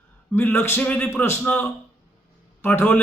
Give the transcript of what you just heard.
मी लक्षवेधी प्रश्न पाठवले.